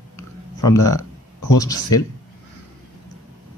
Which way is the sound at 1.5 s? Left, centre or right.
Centre.